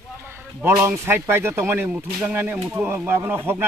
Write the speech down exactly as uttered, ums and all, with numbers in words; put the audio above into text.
Bolong side paida tongmani muthubjaknani muthu abono hokna.